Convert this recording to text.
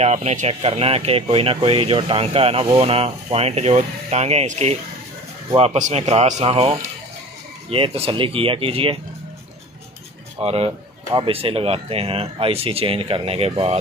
आपने चेक करना है कि कोई ना कोई जो टांका है ना वो ना पॉइंट जो टांगें इसकी वो आपस में क्रॉस ना हो, ये तसल्ली किया कीजिए। और अब इसे लगाते हैं आईसी चेंज करने के बाद।